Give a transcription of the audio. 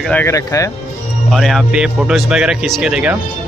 लगा के रखा है और यहाँ पे फोटोज़ वगैरह खींच के देगा।